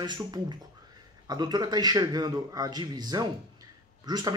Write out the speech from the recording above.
Trânsito Público. A doutora está enxergando a divisão justamente.